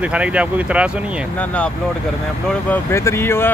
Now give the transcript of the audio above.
दिखाने के लिए आपको इतराज़ तो नहीं है? ना ना, अपलोड कर दें, अपलोड बेहतर यही होगा।